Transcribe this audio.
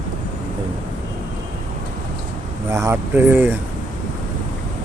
হাটে।